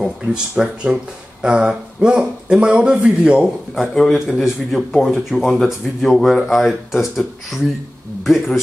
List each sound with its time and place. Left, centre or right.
0.0 s speech: centre
3.7 s speech: centre